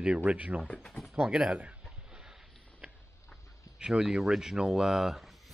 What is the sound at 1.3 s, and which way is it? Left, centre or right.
Speech, right.